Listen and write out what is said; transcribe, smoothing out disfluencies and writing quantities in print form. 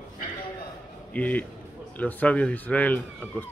Y los sabios de Israel